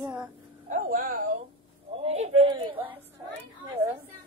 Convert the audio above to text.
Yeah. Oh wow. You did better last time. Yeah.